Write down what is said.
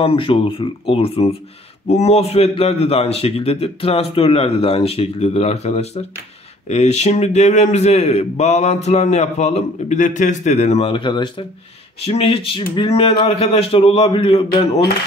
Kullanmış olursunuz. Bu MOSFET'lerde de aynı şekildedir. Transistörlerde de aynı şekildedir arkadaşlar. Şimdi devremize bağlantılarını yapalım. Bir de test edelim arkadaşlar. Şimdi hiç bilmeyen arkadaşlar olabiliyor. Ben onun